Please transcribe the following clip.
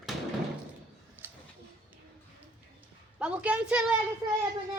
বাবু cancel হয়ে গেছে। এখানে।